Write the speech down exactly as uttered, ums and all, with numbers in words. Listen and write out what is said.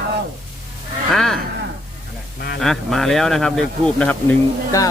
ห้า อ่ะมาแล้วนะครับเลขทูบนะครับหนึ่งเก้า